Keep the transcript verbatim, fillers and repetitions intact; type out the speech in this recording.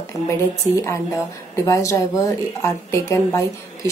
Embedded C, and uh, device driver are taken by.